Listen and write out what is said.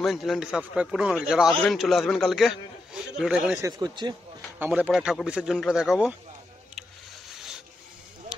চ্যানেলটি সাবস্ক্রাইব করুন, আর যারা আসবেন চলে আসবেন কালকে। ভিডিওটা এখানে শেষ করছি। আমাদের পাড়ায় ঠাকুর বিসর্জনটা দেখাবো।